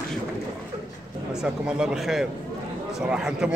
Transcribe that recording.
مساكم الله بالخير. صراحة أنتم.